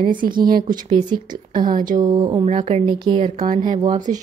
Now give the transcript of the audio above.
मैंने सीखी हैं कुछ बेसिक जो उम्रा करने के अरकान हैं वो आपसे।